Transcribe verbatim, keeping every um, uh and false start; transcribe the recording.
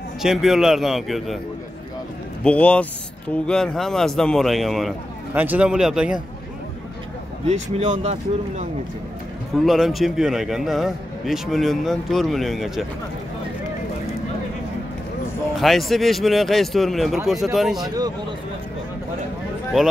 Chempionlardan olib keldi. Bo'g'oz, tug'gan hammasidan bor ekan mana. Qanchadan bo'lyapti aka? besh milliondan to'rt milliongacha. Pullar ham chempion ekanda, ha? besh milliondan to'rt milliongacha. Qaysi besh million, qaysi to'rt million? Bir ko'rsatib yuboringchi. Bola.